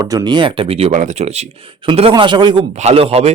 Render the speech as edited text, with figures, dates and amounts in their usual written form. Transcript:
নিয়ে একটা ভিডিও বানাতে চলেছি। শুনতে থাকুন, আশা করি খুব ভালো হবে।